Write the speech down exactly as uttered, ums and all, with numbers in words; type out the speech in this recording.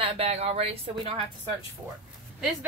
That bag already, so we don't have to search for it. This